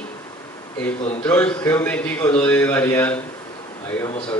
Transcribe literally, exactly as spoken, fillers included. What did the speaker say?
El control geométrico no debe variar. Ahí vamos a